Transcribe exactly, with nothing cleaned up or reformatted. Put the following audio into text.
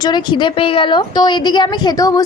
জোরে খিদে পেয়ে গেল। তো এদিকে আমি খেতেও।